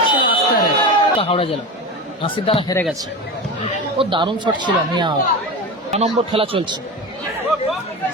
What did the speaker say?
আক্তারের হাওড়া জেলা নাসির দ্বারা হেরে গেছে। ও দারুণ শট ছিল মিয়া। 9 নম্বর খেলা চলছে।